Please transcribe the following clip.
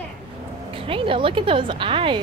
Kinda, look at those eyes.